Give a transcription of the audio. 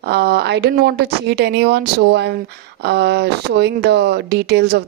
I didn't want to cheat anyone, so I'm showing the details of